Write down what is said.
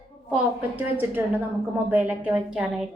Pocket വെച്ചിട്ടുണ്ട് നമുക്ക് മൊബൈലൊക്കെ വെക്കാനായിട്ട്.